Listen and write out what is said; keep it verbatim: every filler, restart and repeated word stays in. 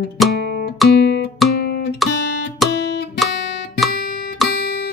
(no speech)